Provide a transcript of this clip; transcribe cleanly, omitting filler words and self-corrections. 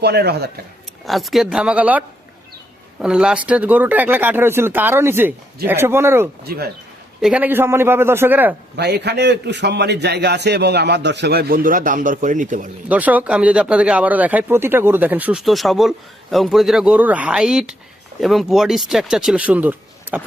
15,000 টাকা। আজকের ধামাকা লট, মানে লাস্টের গরুটা 1,18,000 ছিল, তারও নিচে। জি ভাই। 115। জি ভাই। এখানে কি সম্মানী পাবে দর্শকেরা? ভাই, এখানেও একটু সম্মানের জায়গা আছে এবং আমার দর্শক ভাই বন্ধুরা দাম দর করে নিতে পারবে। দর্শক, আমি যদি আপনাদেরকে আবারও দেখাই, প্রতিটা গরু দেখেন সুস্থ সবল এবং প্রতিটা গরুর হাইট এবং বডি স্ট্রাকচার ছিল সুন্দর।